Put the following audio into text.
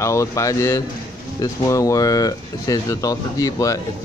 I always buy this. This one where it says $1.50, but it's